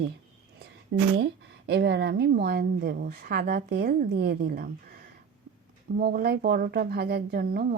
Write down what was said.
নিয়ে এবার আমি ময়ান দেব। সাদা তেল দিয়ে দিলাম। মোগলাই পরোটা ভাজার জন্য।